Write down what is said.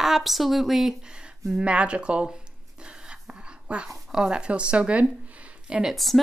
absolutely magical. Wow. Oh, that feels so good. And it smells.